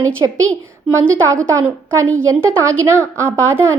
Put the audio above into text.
అని చెప్పి మందు తాగుతాను. కానీ ఎంత తాగినా ఆ బాధ.